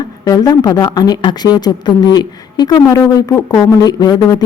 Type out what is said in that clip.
వెళ్దాం పదా అని అక్షయ చెప్తుంది. ఇక మరోవైపు కోమలి, వేదవతి.